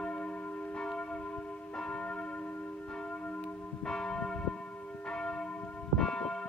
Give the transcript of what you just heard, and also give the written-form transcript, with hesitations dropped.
(no speech)